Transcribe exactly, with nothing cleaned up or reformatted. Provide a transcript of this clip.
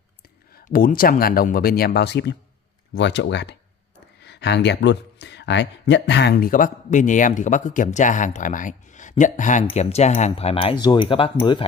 bốn trăm ngàn đồng và bên em bao ship nhé. Vòi chậu gạt này. Hàng đẹp luôn. Đấy, nhận hàng thì các bác bên nhà em thì các bác cứ kiểm tra hàng thoải mái. Nhận hàng kiểm tra hàng thoải mái rồi các bác mới phải.